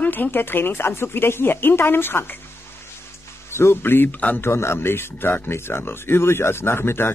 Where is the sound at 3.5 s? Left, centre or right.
Left.